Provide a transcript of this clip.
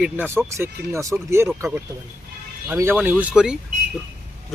কীটনাশক, সেই কীটনাশক দিয়ে রক্ষা করতে পারি। আমি যেমন ইউজ করি।